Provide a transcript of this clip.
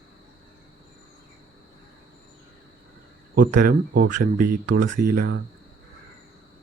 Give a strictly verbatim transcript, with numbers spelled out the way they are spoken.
ഉത്തരം option B തുളസിയില.